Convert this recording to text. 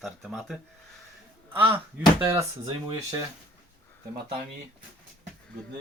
Stare tematy. A już teraz zajmuję się tematami godnymi.